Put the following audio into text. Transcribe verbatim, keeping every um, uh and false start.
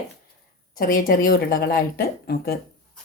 ചെറിയ ചെറിയ ഉരുളകളായിട്ട് നമുക്ക്.